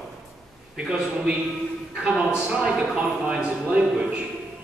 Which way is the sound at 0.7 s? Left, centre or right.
Centre.